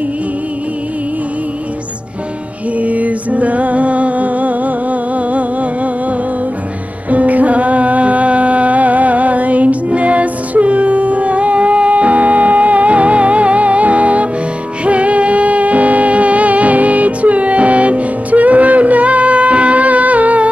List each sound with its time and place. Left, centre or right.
2.8 s music: right
7.1 s music: right